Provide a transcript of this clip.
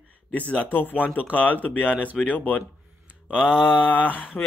This is a tough one to call, to be honest with you, but we